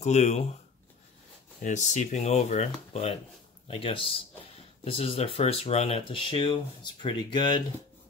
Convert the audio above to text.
Glue is seeping over, but I guess this is their first run at the shoe. It's pretty good.